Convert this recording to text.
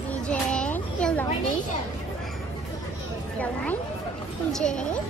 DJ, you lonely? The line? DJ?